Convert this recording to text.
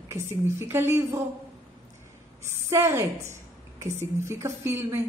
Ke signifika livro. Seret, ke signifika filme.